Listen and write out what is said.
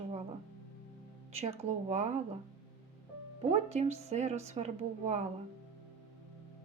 Чаклувала, потім все розфарбувала.